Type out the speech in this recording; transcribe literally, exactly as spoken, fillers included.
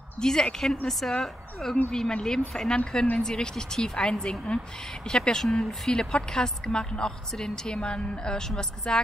Diese Erkenntnisse irgendwie mein Leben verändern können, wenn sie richtig tief einsinken. Ich habe ja schon viele Podcasts gemacht und auch zu den Themen äh, schon was gesagt.